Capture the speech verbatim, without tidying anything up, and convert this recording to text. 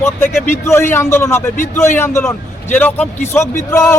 পর থেকে বিদ্রোহী আন্দোলন হবে, বিদ্রোহী আন্দোলন। যেরকম কৃষক বিদ্রোহ।